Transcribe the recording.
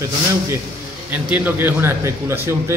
Petoneu, que entiendo que es una especulación.